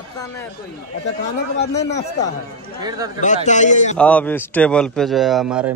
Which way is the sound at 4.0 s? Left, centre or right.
Centre.